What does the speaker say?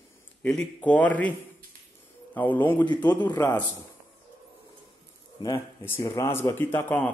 Ele corre ao longo de todo o rasgo, né? Esse rasgo aqui tá com a